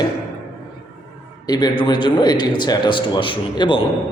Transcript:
এই বেডরুমের জন্য এটি হচ্ছে অ্যাটাচড ওয়াশরুম এবং